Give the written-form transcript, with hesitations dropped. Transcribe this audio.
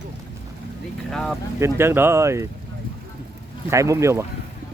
สวัสดีครับ เป็นจังได๋ ขายมุมเดียวบ่